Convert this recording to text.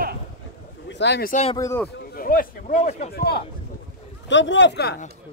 Сами, сами придут. Ростик, бровочка, кто? Кто бровка?